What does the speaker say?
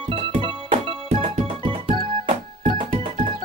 (no speech)